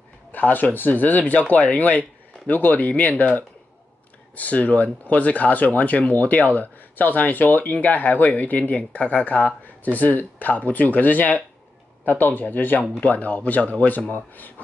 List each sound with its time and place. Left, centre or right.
0.3 s speech: left